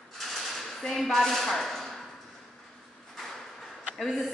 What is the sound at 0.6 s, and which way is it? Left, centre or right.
A woman's voice, centre.